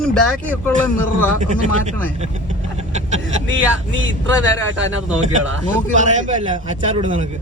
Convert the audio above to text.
ബാക്കിൽ ഒക്കെ ഉള്ള മിററ ഒന്ന് മാറ്റണേ. നീ ഇത്ര നേരമായിട്ട് അതിനകത്ത് നോക്കിയോടാ? നോക്കി. പറയാൻ പറ്റില്ല, അച്ചാർ ഇടുന്ന നിനക്ക്.